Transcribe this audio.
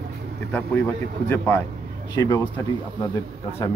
তার পরিবারকে খুঁজে পায়, সেই ব্যবস্থাটি আপনাদের কাছে আমি।